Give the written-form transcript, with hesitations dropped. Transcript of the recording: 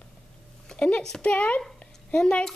And it's bad, and I